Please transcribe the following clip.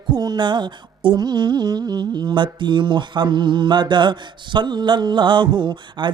কুনা উম্মতি মুহাম্মাদা সাল্লাল্লাহু।